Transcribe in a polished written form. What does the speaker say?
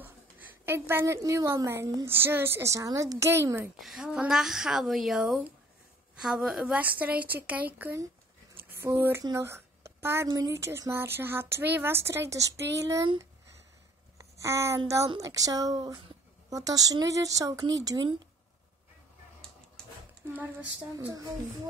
Ik ben het nu al, mijn zus is aan het gamen. Vandaag gaan we een wedstrijdje kijken. Voor nog een paar minuutjes, maar ze gaat twee wedstrijden spelen. En dan, wat als ze nu doet, zou ik niet doen. Maar we staan toch al voor.